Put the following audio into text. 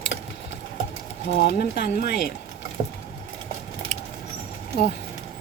หอมน้ำตาลไหม้ โอ้